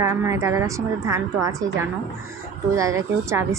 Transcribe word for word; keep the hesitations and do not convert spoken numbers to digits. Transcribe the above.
মানে দাদার আশ্রমে ধান তো আছেই জানো, তো দাদাকেও চা।